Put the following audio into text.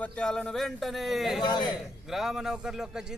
భత్యాలను వెంటనే, గ్రామ నౌకర్ల యొక్క.